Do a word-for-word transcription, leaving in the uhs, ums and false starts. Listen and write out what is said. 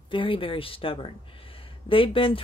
Very, very stubborn. They've been